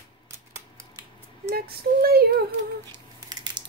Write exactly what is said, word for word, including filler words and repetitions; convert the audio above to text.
Next layer.